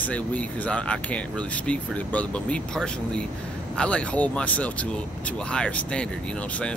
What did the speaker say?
Say we because I can't really speak for this brother, but me personally, I like hold myself to a higher standard, you know what I'm saying?